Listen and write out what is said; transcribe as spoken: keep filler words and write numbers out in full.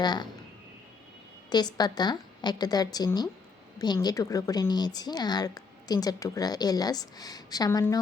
তেজপাতা, একটা দারচিনি ভেঙে টুকরো করে নিয়েছি, আর তিন চার টুকরা এলাচ, সামান্য।